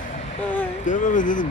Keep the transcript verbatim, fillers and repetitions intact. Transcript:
Dememe dedim.